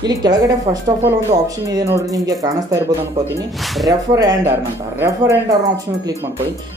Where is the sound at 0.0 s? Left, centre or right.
Centre.